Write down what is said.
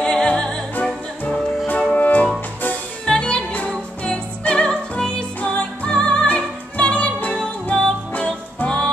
Many a new face will please my eye, many a new love will fall.